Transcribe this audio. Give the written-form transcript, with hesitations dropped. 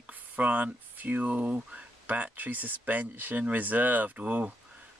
Front, fuel, battery, suspension, reserved. Ooh.